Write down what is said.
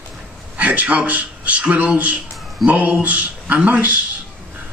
Hedgehogs, squirrels, moles and mice.